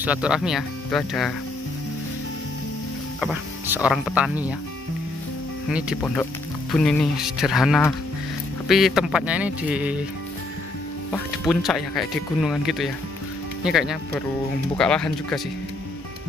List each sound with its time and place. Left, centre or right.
0.0 s speech: centre
3.2 s speech: centre
5.7 s speech: centre
11.1 s speech: centre